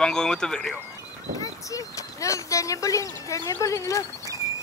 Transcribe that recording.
I'm going with the video. Look, they're nibbling. They're nibbling. Look.